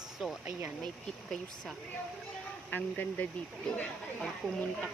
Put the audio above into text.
So, ayan, may tip kayo sa ang ganda dito. Pag pumunta.